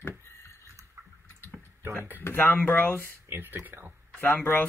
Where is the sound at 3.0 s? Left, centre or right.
Right.